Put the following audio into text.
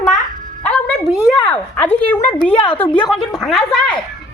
মা, এলা উনার বিয়াও, আজি কি উনার বিয়াও, তো বিয়া কোনদিন ভাঙা যায়?